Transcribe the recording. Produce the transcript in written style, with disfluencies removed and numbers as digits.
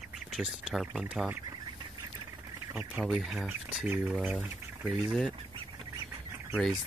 Just a tarp on top. I'll probably have to raise